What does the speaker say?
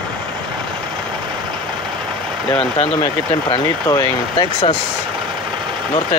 Levantándome aquí tempranito en Texas, norte.